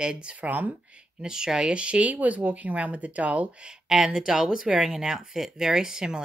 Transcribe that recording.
Beds from in Australia. She was walking around with the doll, and the doll was wearing an outfit very similar.